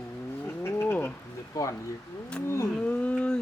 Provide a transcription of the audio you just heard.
โอ้ มันจะป้อนอีก เอ้ย